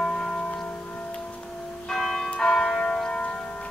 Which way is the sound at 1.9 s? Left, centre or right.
Centre.